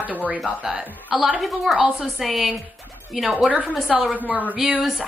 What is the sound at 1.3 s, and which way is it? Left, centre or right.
Speech, centre.